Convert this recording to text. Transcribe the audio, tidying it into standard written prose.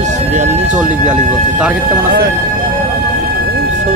40-42 বলছে। টার্গেট কেমন আছে?